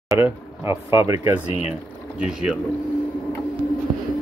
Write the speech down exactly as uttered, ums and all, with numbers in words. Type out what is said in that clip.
A fabricazinha de gelo.